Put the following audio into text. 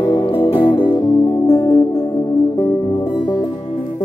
(no speech)